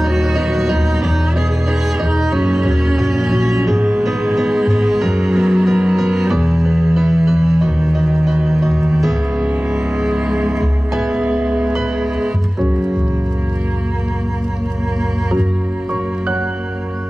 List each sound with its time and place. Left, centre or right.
0.0 s music: centre
2.3 s music: centre